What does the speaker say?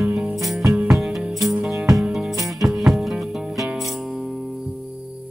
(no speech)